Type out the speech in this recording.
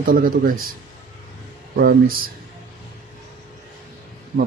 Talaga to, guys. Promise.